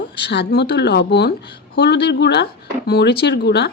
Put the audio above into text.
স্বাদ মতো লবণ, হলুদের গুঁড়া, মরিচের গুঁড়া।